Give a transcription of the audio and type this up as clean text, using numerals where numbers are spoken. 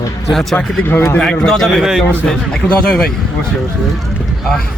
যেটা প্রাকৃতিকভাবে তৈরি করা। একটু দেওয়া যাবে? একটু দেওয়া যাবে ভাই? অবশ্যই অবশ্যই। আহ।